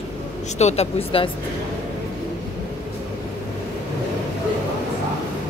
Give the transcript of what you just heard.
Что-то пусть даст.